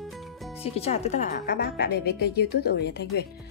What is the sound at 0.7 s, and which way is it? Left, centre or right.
A woman's voice, left.